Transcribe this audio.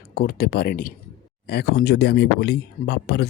করতে পারেনি। এখন যদি আমি বলি বাপ্পারাজ।